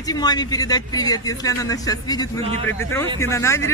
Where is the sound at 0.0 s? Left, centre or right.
Centre.